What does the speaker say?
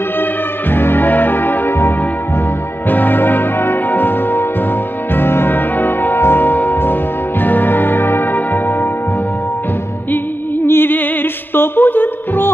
И не верь, что будет.